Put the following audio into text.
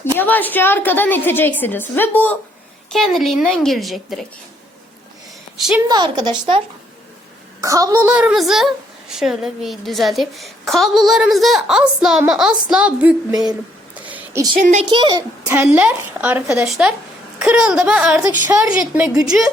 Yavaşça arkadan iteceksiniz ve bu kendiliğinden girecek direkt. Şimdi arkadaşlar, kablolarımızı şöyle bir düzelteyim. Kablolarımızı asla ama asla bükmeyelim. İçindeki teller arkadaşlar kırıldı mı artık şarj etme gücü.